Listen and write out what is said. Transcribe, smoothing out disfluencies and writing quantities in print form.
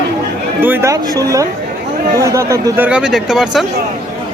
দুই দাঁত শুনলেন, দুই দাঁতের দুধের গাভী দেখতে পাচ্ছেন।